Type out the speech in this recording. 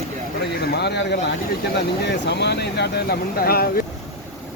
ഇവിടെ ഇത് മാറി ആളുകൾ അടി വെക്കണ്ട. നിങ്ങൾ സമാനം ഇല്ലാത്തതെല്ലാം ഉണ്ടായി.